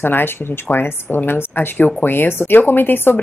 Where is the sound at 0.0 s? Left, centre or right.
Left.